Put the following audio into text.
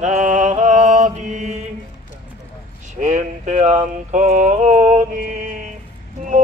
Nami. Święty Antoni.